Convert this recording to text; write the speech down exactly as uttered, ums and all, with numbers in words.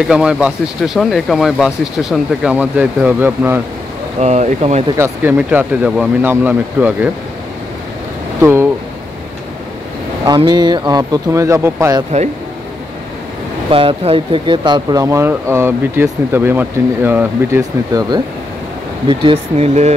Ekamai bus station. Ekamai bus station থেকে আমার যাইতে হবে আপনার, একামাই থেকে আজকে আমি ট্রাটে যাব, আমি নামলাম একটু আগে। তো আমি প্রথমে যাব পায়াথাই, পায়াথাই থেকে তারপরে আমার বিটিএস নিতে হবে, এমআরটি বিটিএস নিতে হবে। বিটিএস নিলে।